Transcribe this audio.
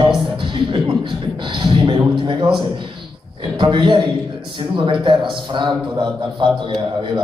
Nostra, prime e ultime cose. Proprio ieri, seduto per terra, sfranto dal fatto che aveva